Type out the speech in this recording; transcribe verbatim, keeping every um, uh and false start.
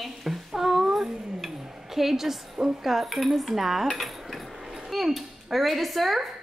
Oh, Kay just woke up from his nap. Are you ready to serve?